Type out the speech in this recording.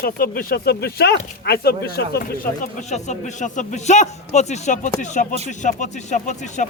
2400 2400 I 2400 2400 2400 2400 2400 2500 2500 2500 2500 2500।